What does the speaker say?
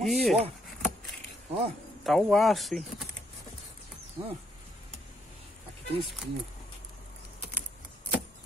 Ih. Só. Ó. Tá o aço, hein? Aqui tem espinho.